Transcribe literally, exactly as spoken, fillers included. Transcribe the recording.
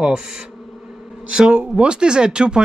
Off. So was this at two point